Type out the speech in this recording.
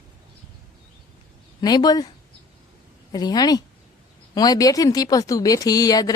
નહીં બોલ રિહાણી. હું અહીં બેઠી ને તીપસ તું બેઠી ઈ યાદ.